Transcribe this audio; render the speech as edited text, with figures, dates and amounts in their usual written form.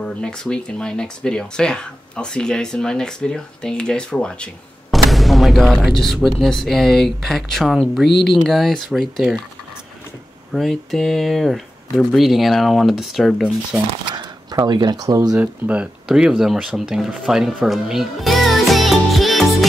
Next week in my next video. So yeah, I'll see you guys in my next video. Thank you guys for watching. Oh my god, I just witnessed a Pakchong breeding, guys, right there. Right there. They're breeding and I don't want to disturb them, so probably gonna close it, but three of them or something, they're fighting for a mate.